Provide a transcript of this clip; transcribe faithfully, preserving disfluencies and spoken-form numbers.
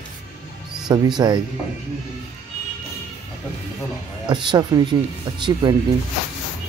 सभी साइज, अच्छा फिनिशिंग, अच्छी पेंटिंग।